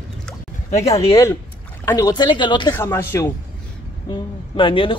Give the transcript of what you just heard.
רגע, אריאל, אני רוצה לגלות לך משהו. מעניין איך